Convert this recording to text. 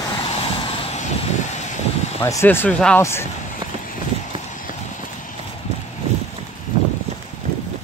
My sister's house.